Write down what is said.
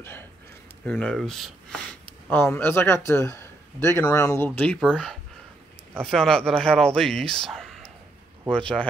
Who knows? As I got to digging around a little deeper, I found out that I had all these, which I